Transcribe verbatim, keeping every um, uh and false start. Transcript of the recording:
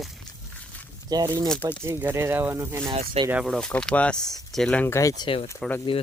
ચારીને પછી ઘરે જવાનું છે ને આ સાઈડ આપણો કપાસ જે લંઘાય છે, થોડાક દિવસ.